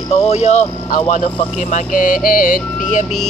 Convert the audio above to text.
Oh yo, I wanna fuck him again, baby.